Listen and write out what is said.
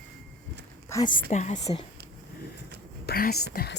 พาสต้า พาสต้า.